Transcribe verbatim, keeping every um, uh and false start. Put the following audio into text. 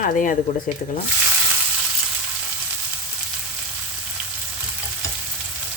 அதையும் அது கூட சேர்த்துக்கலாம்.